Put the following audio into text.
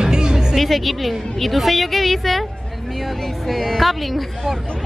Dice Kipling. ¿Y tu sello qué dice? El mío dice Kipling.